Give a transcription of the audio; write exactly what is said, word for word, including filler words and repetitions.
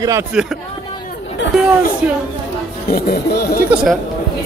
Grazie. Che ansia. Che cos'è?